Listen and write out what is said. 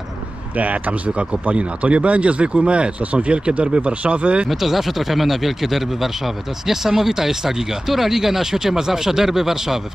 Tam zwykła kopanina. To nie będzie zwykły mecz. To są wielkie derby Warszawy. My to zawsze trafiamy na wielkie derby Warszawy. To jest niesamowita jest ta liga. Która liga na świecie ma zawsze derby Warszawy?